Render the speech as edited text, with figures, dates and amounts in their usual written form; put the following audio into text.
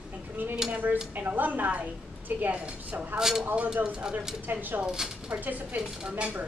and community members and alumni together. So how do all of those other potential participants or members